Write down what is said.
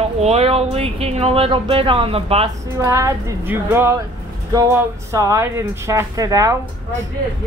Oil leaking a little bit on the bus you had. Did you go outside and check it out? I did,